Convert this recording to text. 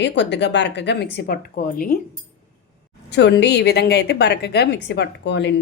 కొద్దిగా బరకగా మిక్సీ పట్టుకోవాలి. చూడండి, ఈ విధంగా అయితే బరకగా మిక్సీ పట్టుకోవాలండి.